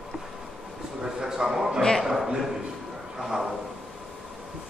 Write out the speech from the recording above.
Słychać tak samo? Nie. Tak, lepiej słychać. Aha.